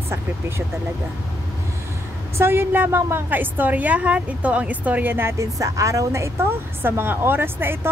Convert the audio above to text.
Sakripisyo talaga. So yun lamang mga kaistoryahan. Ito ang istorya natin sa araw na ito, sa mga oras na ito.